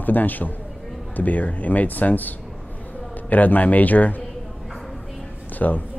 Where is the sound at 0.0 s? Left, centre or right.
Left.